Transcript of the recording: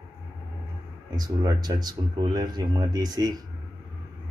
Yung solar charge controller, yung mga DC.